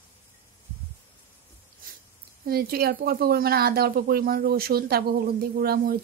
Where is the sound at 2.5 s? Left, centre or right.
Right.